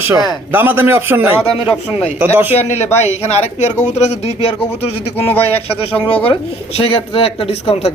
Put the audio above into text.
হ্যাঁ। দামাদামি অপশন নাই। দামাদামির অপশন নাই। তো এক পেয়ার নিলে ভাই, এখানে আরেক পেয়ার কবুতর আছে, দুই পেয়ার কবুতর যদি কোনো ভাই একসাথে সংগ্রহ করে সেক্ষেত্রে একটা ডিসকাউন্ট থাকবে।